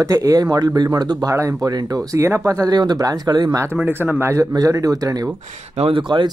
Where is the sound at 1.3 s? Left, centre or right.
Right.